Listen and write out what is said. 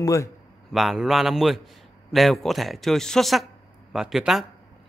Và loa 50 đều có thể chơi xuất sắc và tuyệt tác.